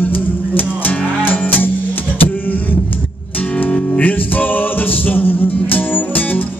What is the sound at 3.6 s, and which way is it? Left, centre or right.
Music, left.